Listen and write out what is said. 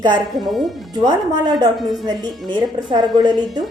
ಕಾರ್ಯಕ್ರಮವು ಜ್ವಾಲಮಾಲಾ.ನ್ಯೂಸ್ನಲ್ಲಿ ನೇರ ಪ್ರಸಾರಗೊಳ್ಳಲಿದ್ದು.